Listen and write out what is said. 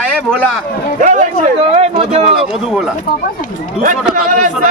ভোলা, মধু ভোলা, মধু ভোলা 200 টাকা, 200।